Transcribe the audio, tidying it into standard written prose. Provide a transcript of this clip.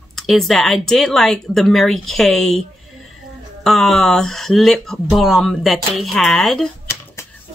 Is that I did like the Mary Kay lip balm that they had.